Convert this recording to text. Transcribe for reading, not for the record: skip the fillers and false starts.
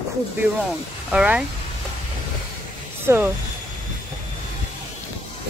Could be wrong, all right? So.